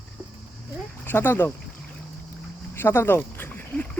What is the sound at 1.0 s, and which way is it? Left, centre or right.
Speech, left.